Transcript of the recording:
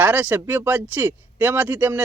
ધારાસભ્ય પદ છે તેમાંથી તેમને.